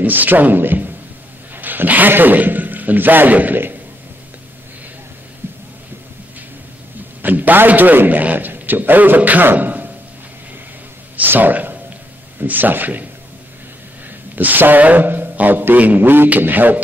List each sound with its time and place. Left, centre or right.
0.0 s mantra: right
1.5 s a man's voice: right
5.4 s music: right
7.2 s a man's voice: right
11.2 s speech: right
12.4 s mantra: right
14.3 s mantra: right